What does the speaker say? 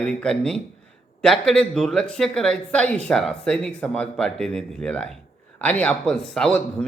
नागरिकांनी त्याकडे दुर्लक्ष करायचा इशारा सैनिक समाज पार्टीने दिलेला आहे आणि आपण सावध भूमिका.